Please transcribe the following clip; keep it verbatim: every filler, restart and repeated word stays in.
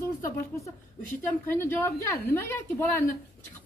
Ursa, boshqa bo'lsa, o'sha yerda ham qayna javobgar. Nimagaki bolani chiqib.